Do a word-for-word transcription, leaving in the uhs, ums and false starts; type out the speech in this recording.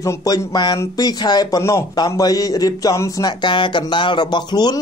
ភ្នំពេញបានពីរខែប៉ុណ្ណោះ ដើម្បីរៀបចំស្នាក់ការកណ្ដាលរបស់ខ្លួន។